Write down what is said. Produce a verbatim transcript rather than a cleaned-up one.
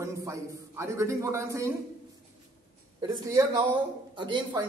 One five. Are you getting what I am saying? It is clear now. Again find.